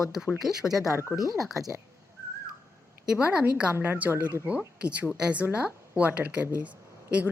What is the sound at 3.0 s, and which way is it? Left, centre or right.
A woman's voice, centre.